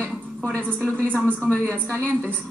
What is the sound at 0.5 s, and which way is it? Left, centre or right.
A woman's voice, left.